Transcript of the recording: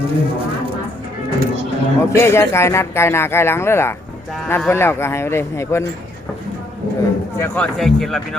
โอเคอย่ากายนัดกายหน้ากายหลังเลยล่ะ นัดเพิ่นแล้วก็ให้ได้ให้เพิ่น เสียข้อเสียเขียนละพี่น้อง